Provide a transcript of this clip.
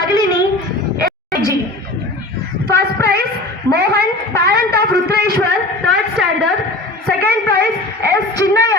Magilini, AG. First prize, Mohan, parent of Rudreshwar, third standard. Second prize, S. Chinnaya.